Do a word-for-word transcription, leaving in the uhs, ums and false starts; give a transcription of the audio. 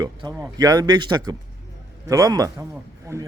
Tamam. Yani beş takım. Tamam mı? Tamam. Onu.